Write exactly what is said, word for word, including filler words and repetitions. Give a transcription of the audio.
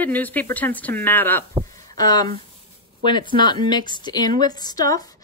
Newspaper tends to mat up um, when it's not mixed in with stuff.